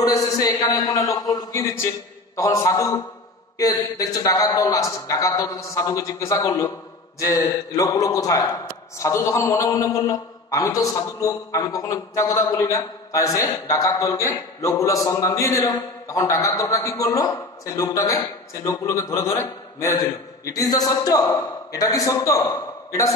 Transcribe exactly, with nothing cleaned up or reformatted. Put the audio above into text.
এসে এখানে ওখানে লোকগুলো লুকিয়ে দিচ্ছে। তখন সাধুকে দেখছে ডাকাত দল আসছে। ডাকাত দল সাধুকে জিজ্ঞাসা করলো যে লোকগুলো কোথায়? সাধু তখন মনে মনে করলো, আমি তো সাধু লোক, আমি কখনো মিথ্যা কথা বলি না। তাই সে ডাকাত দলকে লোকগুলোর সন্ধান দিয়ে দিল। তখন ডাকাত দলটা কি করলো, সেই লোকটাকে সেই লোকগুলোকে ধরে ধরে মেরে দিল। It is the সত্য, এটা কি সত্য? এটা।